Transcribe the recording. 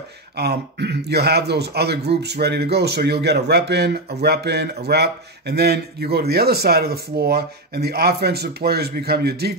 You'll have those other groups ready to go. So you'll get a rep in, a rep in, a rep, and then you go to the other side of the floor, and the offensive players become your defense.